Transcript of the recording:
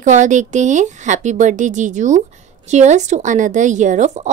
और देखते हैं, हैप्पी बर्थडे जीजू, cheers to another year of।